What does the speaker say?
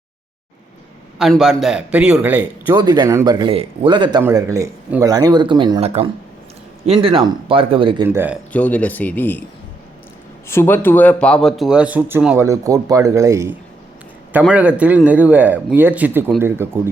அன்பார்ந்த பெரியோர்களே, ஜோதிட நண்பர்களே, உலக தமிழர்களே, உங்கள் அனைவருக்கும் என் வணக்கம். இன்று நாம் பார்க்கவிருக்கின்ற ஜோதிட செய்தி, சுபத்துவ பாபத்துவ சூட்சும வலு கோட்பாடுகளை தமிழகத்தில் நிறுவ முயற்சித்து கொண்டிருக்கக்கூடிய.